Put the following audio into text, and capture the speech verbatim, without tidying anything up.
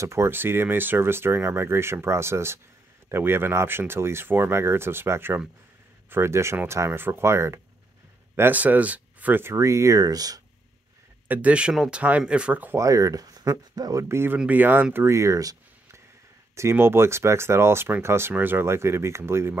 Support C D M A service during our migration process, that we have an option to lease four megahertz of spectrum for additional time if required. That says for three years. Additional time if required. That would be even beyond three years. T-Mobile expects that all Sprint customers are likely to be completely